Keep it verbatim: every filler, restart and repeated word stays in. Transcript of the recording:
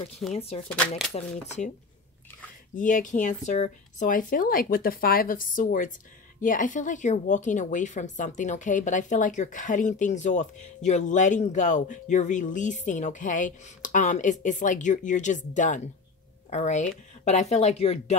For Cancer for the next seventy-two. Yeah, Cancer. So I feel like with the Five of Swords, yeah, I feel like you're walking away from something, okay? But I feel like you're cutting things off. You're letting go. You're releasing, okay? Um, it's, it's like you're, you're just done, all right? But I feel like you're done.